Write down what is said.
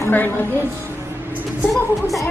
Luggage. Saan ka pupunta?